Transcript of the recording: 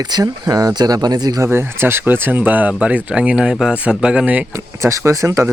দেখছেন, যারা বাণিজ্যিকভাবে চাষ করেছেন বা বাড়ির আঙিনায় বা ছাদ বাগানে চাষ করেছেন তাদের।